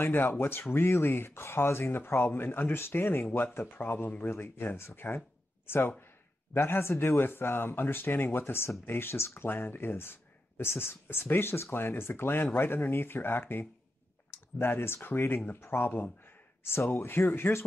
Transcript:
Find out what's really causing the problem and understanding what the problem really is, okay? So that has to do with understanding what the sebaceous gland is. The sebaceous gland is the gland right underneath your acne that is creating the problem. So here's